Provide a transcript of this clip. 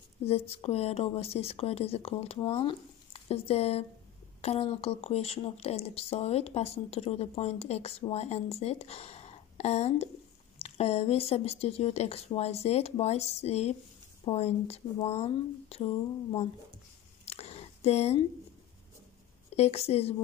Z squared over c squared is equal to 1 is the canonical equation of the ellipsoid passing through the point x, y, and z, and we substitute x, y, z by 3.1 2 1. Then x is